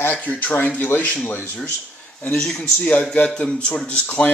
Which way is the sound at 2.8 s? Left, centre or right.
Left.